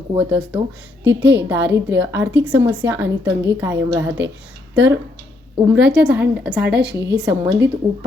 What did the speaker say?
कमकुवत असतो तिथे दारिद्र्य, आर्थिक समस्या आणि तंगी कायम राहते. तर उंबराच्या झाडाशी हे संबंधित उपाय.